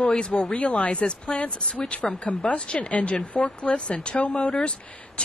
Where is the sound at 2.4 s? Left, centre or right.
Left.